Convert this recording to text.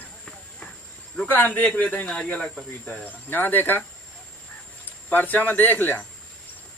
रुका, हम देख लेते हैं नारियल और पपीता यार। यहाँ देखा, पर्चा में देख लिया।